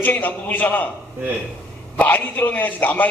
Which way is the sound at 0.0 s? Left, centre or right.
Left.